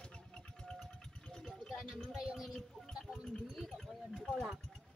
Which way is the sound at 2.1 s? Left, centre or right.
Centre.